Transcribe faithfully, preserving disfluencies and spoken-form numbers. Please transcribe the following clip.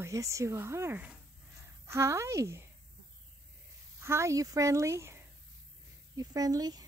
Yes, you are. Hi. Hi, you friendly? You friendly?